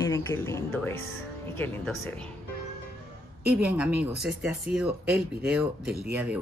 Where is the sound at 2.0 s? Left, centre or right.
Centre.